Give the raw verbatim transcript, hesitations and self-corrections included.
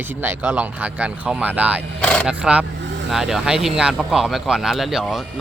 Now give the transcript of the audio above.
ชิ้นไหนก็ลองทักกันเข้ามาได้นะครับนะเดี๋ยวให้ทีมงานประกอบไปก่อนนะ แล้วเดี๋ยว